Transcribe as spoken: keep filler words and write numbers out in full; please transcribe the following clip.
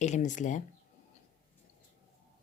Elimizle.